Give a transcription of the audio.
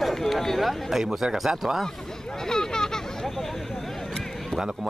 Ahí muy cerca Santos, ¿ah? Jugando como